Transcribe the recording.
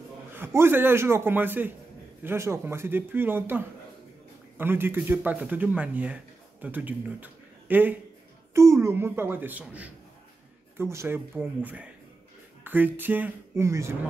Où ces choses ont commencé? Ces choses ont commencé depuis longtemps. On nous dit que Dieu parle tantôt d'une manière, tantôt d'une autre. Et tout le monde peut avoir des songes. Que vous soyez bon ou mauvais, chrétien ou musulman.